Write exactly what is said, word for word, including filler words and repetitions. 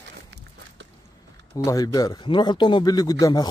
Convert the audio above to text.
الله يبارك. نروح للطوموبيل اللي قدامها.